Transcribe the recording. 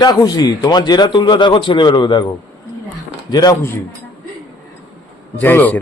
যেটা খুশি তোমার, যেটা তুলবে দেখো ছেলে বেরোবে, দেখো যেটা খুশি। জয়।